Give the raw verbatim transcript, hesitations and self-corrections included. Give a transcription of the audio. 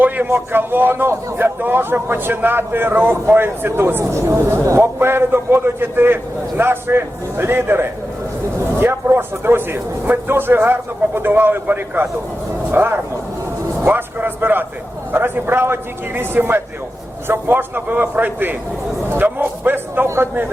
Формуємо колону для того, щоб починати рух по Інститутській. Попереду будуть іти наші лідери. Я прошу, друзі, ми дуже гарно побудували барикаду. Гарно. Важко розбирати. Розібрали тільки вісім метрів, щоб можна було пройти. Тому без толкотнини.